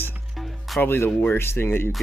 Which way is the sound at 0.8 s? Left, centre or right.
Left.